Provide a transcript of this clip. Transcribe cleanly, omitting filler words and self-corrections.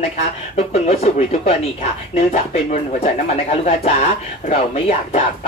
นะคะรบกวนงดสูบบุหรี่ทุกกรณีค่ะ เนื่องจากเป็นมลหัวใจน้ำมันนะคะลูกค้าจ๋าเราไม่อยากจากไป